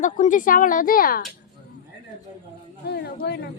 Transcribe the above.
அந்த குஞ்சு சேவல் அது. போயிடும்.